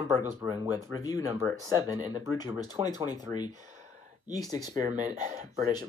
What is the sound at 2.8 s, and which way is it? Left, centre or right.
Speech, centre.